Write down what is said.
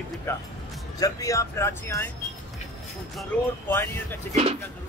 टिक्का। जब भी आप कराची आएँ तो ज़रूर पॉइनियर का चिकन टिक्का ज़रूर।